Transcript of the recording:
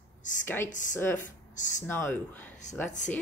Skate, surf, snow. So that's it.